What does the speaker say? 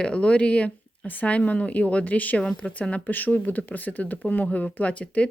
Лорі, Саймону і Одрі. Ще вам про це напишу і буду просити допомоги в оплаті титулу.